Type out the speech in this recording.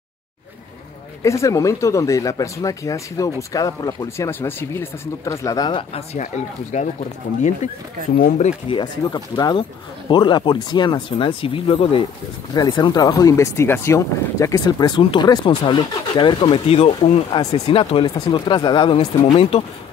Ese es el momento donde la persona que ha sido buscada por la Policía Nacional Civil está siendo trasladada hacia el juzgado correspondiente. Es un hombre que ha sido capturado por la Policía Nacional Civil luego de realizar un trabajo de investigación, ya que es el presunto responsable de haber cometido un asesinato. Él está siendo trasladado en este momento.